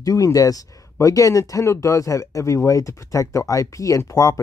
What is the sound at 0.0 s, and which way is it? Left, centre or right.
Speech, left.